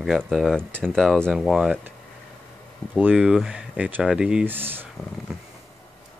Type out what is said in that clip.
I've got the 10,000 watt blue HIDs.